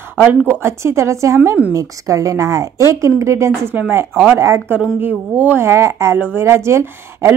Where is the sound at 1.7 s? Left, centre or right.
Right.